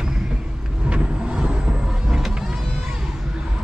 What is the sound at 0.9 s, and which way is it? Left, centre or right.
Vehicle, right.